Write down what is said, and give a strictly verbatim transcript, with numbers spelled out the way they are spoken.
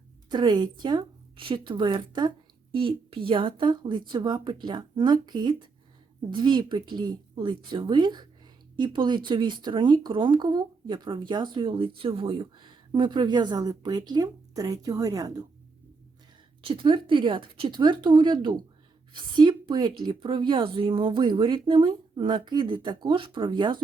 Третя, четверта і п'ята лицьова петля. Накид, дві петлі лицьових і по лицьовій стороні кромкову я пров'язую лицьовою. Ми пров'язали петлі третього ряду. Четвертий ряд. В четвертому ряду всі петлі пров'язуємо виворітними, накиди також пров'язуємо.